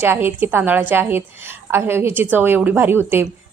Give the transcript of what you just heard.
आहेत की तांदळाचे आहेत, ह्याची चव एवढी भारी होते.